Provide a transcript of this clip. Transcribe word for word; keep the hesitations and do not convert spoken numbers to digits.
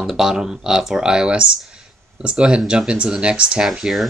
The bottom uh, for iOS. Let's go ahead and jump into the next tab here.